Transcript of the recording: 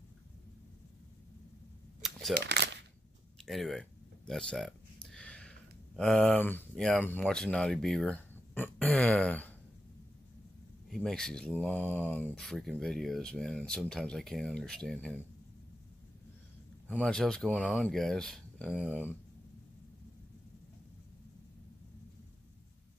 So, anyway, that's that. Yeah, I'm watching Naughty Beaver. He makes these long freaking videos, man, and sometimes I can't understand him. How much else going on, guys?